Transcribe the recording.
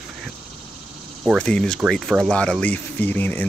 Orthene is great for a lot of leaf feeding